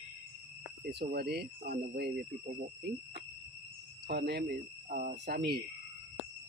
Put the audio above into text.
It's over there on the way where people walking. Her name is Sami.